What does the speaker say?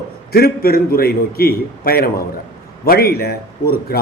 திருப்பெருந்துறை நோக்கி பயணமாகிறார். வழியில ஒரு